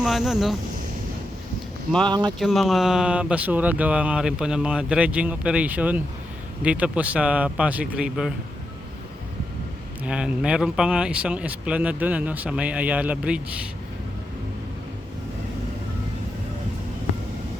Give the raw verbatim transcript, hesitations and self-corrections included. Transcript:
Ano, no? Maangat yung mga basura gawa nga rin po ng mga dredging operation dito po sa Pasig River. Yan, meron pa nga isang esplanade doon ano, sa may Ayala Bridge.